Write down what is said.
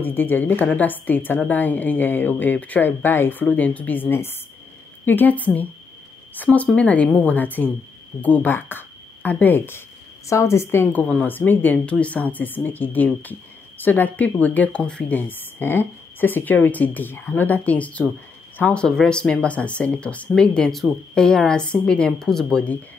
Dey there, make another state, another tribe buy, follow them do business. You get me? Small small, make na dey move on a thing, go back. Abeg, Southeastern governors, make them do Southeast, make e dey okay, so that people will get confidence, eh? Say security dey, and other things too. House of Reps members and senators, make them too, ARC, make them put body.